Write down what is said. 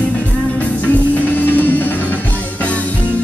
하는지.